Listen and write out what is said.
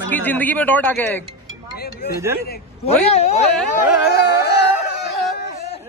की जिंदगी में डॉट आ गया एक। सेजल। ओए।